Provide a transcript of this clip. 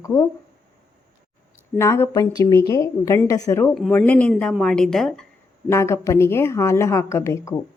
ನಾಗಪಂಚಮಿಗೆ ಗಂಡಸರು ಮಣ್ಣಿನಿಂದ ಮಾಡಿದ ನಾಗಪ್ಪನಿಗೆ ಹಾಲು ಹಾಕಬೇಕು.